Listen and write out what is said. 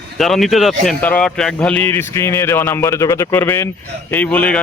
যারা নিতে যাচ্ছেন তারা ট্র্যাক ভ্যালির স্ক্রিনে দেওয়া নাম্বারে যোগাযোগ করবেন। এই বলে।